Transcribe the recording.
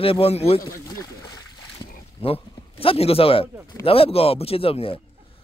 Bo on łyk. No, zapnij go za łeb. Za łeb go, bo cię dzobnie.